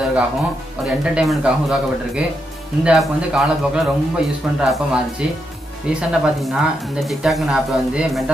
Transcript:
ஒரு என்டர்டைன்மெண்ட்டுக்காகவும் உருவாக்கப்பட்டிருக்கு. இந்த ஆப் வந்து காலப்போக்கில் ரொம்ப யூஸ் பண்ணுற ஆப்பாக மாறிச்சு. ரீசெண்டாக பார்த்தீங்கன்னா இந்த டிக்டாக்னு ஆப்பை வந்து.